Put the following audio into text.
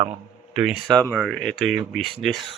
Tuwing summer, ito yung business.